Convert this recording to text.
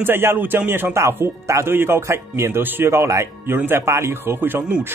在鸭绿江面上大呼“打得也高开，免得薛高来”。有人在巴黎和会上怒斥。